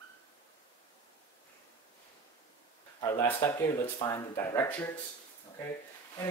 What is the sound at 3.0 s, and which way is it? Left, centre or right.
Speech, centre.